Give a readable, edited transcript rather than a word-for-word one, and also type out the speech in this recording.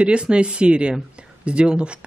Интересная серия. Сделана в